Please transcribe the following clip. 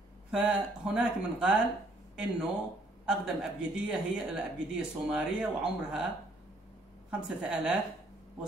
فهناك من قال إنه أقدم أبجدية هي الأبجدية السومرية وعمرها 5000.